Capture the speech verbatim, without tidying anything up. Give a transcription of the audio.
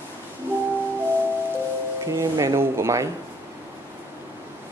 Cái menu của máy.